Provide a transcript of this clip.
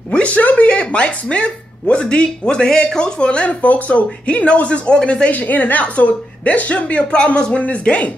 We should be at Mike Smith was the head coach for Atlanta, folks, so he knows this organization in and out. So there shouldn't be a problem us winning this game.